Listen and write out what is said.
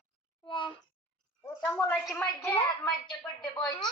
एका मुलाची मज्जा आहे आज, मज्जा बर्थडे बॉयची.